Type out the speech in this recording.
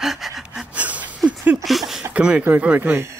Come here, come here, come here, come here.